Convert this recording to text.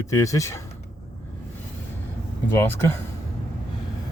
Тисяч. Будь ласка.